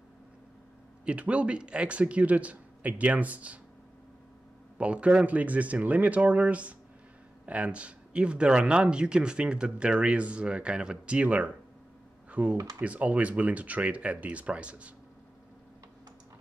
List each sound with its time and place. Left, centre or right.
1.0 s speech: right
4.7 s speech: centre
12.5 s speech: right
12.8 s speech: right